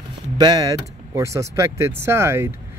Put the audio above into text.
bad or suspected side.